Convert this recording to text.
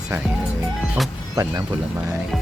สเลยโอ้ปั่นน้ำผลไม้